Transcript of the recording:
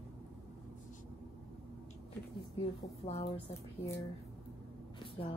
Get these beautiful flowers up here. Y'all.